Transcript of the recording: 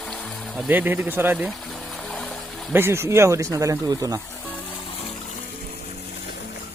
দে দে, এদিকে সরাই দে। বেশি ইয়া হইস না, তাহলে তুই হইতো না।